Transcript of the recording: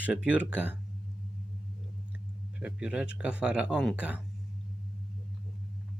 Przepiórka. Przepióreczka faraonka.